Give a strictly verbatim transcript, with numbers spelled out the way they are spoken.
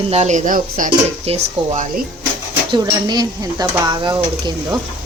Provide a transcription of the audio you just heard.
ఉందా లేదా ఒకసారి చెక్ చేసుకోవాలి. చూడండి ఎంత బాగా ఉడికిందో.